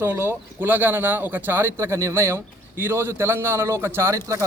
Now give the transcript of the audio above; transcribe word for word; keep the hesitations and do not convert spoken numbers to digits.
రాష్ట్రంలో కులగణన ఒక చారిత్రక నిర్ణయం. ఈరోజు తెలంగాణలో ఒక చారిత్రక.